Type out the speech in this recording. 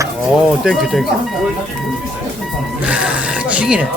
오, thank you, thank you. 지기네.